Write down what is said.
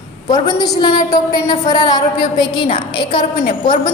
પોરબંદર જિલ્લાના ટોપ 10ના ફરાર આરોપીઓ પૈકીના એક આરોપીને પોરબંદર.